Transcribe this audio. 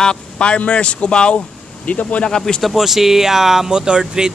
Farmers Cubao. Dito po nakapwesto po si Motor Trade.